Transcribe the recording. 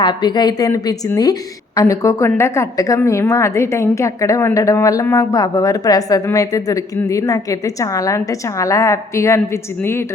హ్యాపీగా అయితే అనిపించింది. అనుకోకుండా కరెక్ట్గా మేము అదే టైంకి అక్కడే ఉండడం వల్ల మాకు బాబావారి ప్రసాదం అయితే దొరికింది. నాకైతే చాలా అంటే చాలా హ్యాపీగా అనిపించింది.